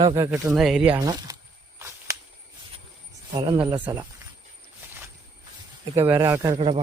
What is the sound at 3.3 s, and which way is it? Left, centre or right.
Speech, centre.